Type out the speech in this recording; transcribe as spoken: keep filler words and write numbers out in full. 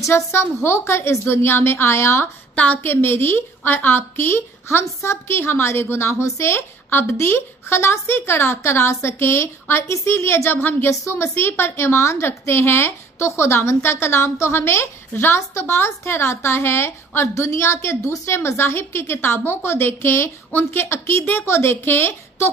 मुजस्सम होकर इस दुनिया में आया ताकि मेरी और आपकी, हम सब की हमारे गुनाहों से अब्दी खलासी करा करा सकें। और इसीलिए जब हम यीशु मसीह पर ईमान रखते हैं तो खुदावंद का कलाम तो हमें रास्तबाज ठहराता है। और दुनिया के दूसरे मजाहिब की किताबों को देखें, उनके अकीदे को देखें तो।